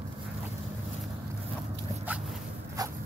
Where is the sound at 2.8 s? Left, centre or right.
Centre.